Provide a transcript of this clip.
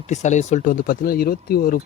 சாலைன்னு சொல்லிட்டு வந்து பார்த்தீங்கன்னா 21.